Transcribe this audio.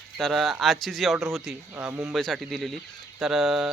तर आजची जी ऑर्डर होती मुंबईसाठी दिलेली, तर.